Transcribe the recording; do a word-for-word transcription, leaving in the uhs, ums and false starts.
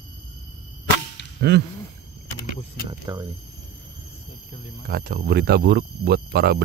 Hmm. Kacau ini. Kacau. Berita buruk buat para.